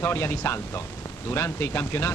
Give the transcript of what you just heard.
Vittoria di salto. Durante i campionati.